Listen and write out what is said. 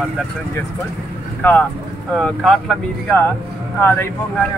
దర్శనం చేసుకొని కాట్ల మీదుగా అది అయిపోగానే.